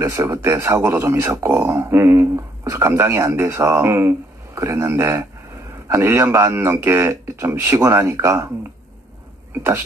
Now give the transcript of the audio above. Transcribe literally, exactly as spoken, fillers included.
그랬어요. 그때 사고도 좀 있었고. 음. 그래서 감당이 안 돼서 음. 그랬는데 한 일 년 반 넘게 좀 쉬고 나니까 음. 다시.